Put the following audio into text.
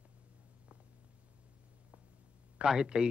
Kahit kayo.